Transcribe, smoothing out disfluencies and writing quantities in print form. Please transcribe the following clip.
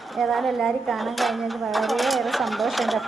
ഏതായാലും എല്ലാവരും കാണാൻ കഴിഞ്ഞത് വളരെയേറെ സന്തോഷമുണ്ട്.